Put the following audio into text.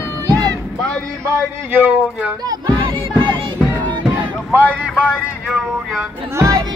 Mighty, mighty union. The mighty, mighty union. The mighty, mighty union. The mighty.